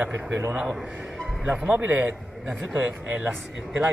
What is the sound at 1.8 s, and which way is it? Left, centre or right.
A man's voice, right.